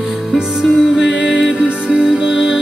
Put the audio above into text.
Kusume.